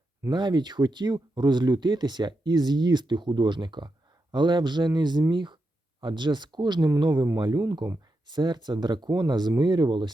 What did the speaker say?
Навіть хотів розлютитися і з'їсти художника, але вже не зміг, адже з кожним новим малюнком серце дракона змирювалося.